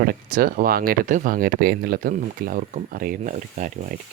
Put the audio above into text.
Products വാങ്ങരുത് വാങ്ങരുത് എന്നുള്ളത് നമുക്കെല്ലാവർക്കും അറിയുന്ന ഒരു കാര്യമായിരിക്കും.